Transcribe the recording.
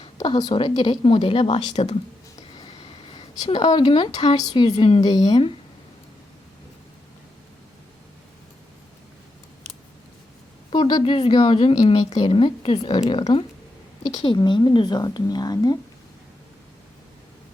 Daha sonra direkt modele başladım. Şimdi örgümün ters yüzündeyim. Burada düz gördüğüm ilmeklerimi düz örüyorum. İki ilmeğimi düz ördüm yani.